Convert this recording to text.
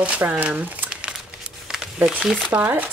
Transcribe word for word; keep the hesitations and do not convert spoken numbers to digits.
From the Tea Spot.